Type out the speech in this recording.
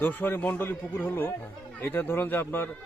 দোসরি মণ্ডলী পুকুর হলো এটা ধরুন যে আপনার।